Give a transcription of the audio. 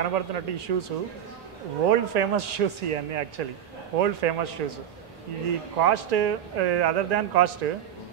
కనబడుతున్నట్టు ఈ shoes world famous shoes. ఇవన్నీ actually world famous shoes. ఇది cost, other than cost.